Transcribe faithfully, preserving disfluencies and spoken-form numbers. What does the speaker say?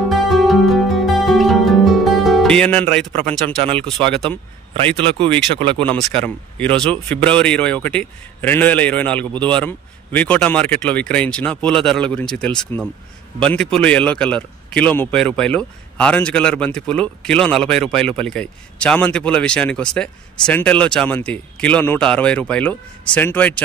BNN రైతు ప్రపంచం ఛానల్కు స్వాగతం. రైతులకు వీక్షకులకు నమస్కారం. ఈరోజు ఫిబ్రవరి ఇరవై ఒకటి రెండు వేల ఇరవై నాలుగు బుధవారం వీకోటా మార్కెట్లో విక్రయించిన పూల ధరల గురించి తెలుసుకుందాం. బంతిపూలు yellow colour kilo ముప్పై రూపాయలు, ఆరెంజ్ కలర్ బంతిపూలు కిలో నలభై రూపాయలు పలికాయి. చామంతి పూల విషయానికి వస్తే సెంటెల్లో చామంతి కిలో నూట అరవై రూపాయలు, సెంట్ వైట్.